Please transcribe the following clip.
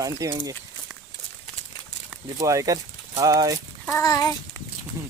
Aunty होंगे. दीपू, हाय कर, हाय. हाय.